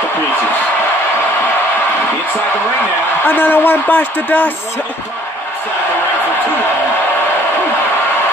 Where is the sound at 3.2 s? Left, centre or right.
Left.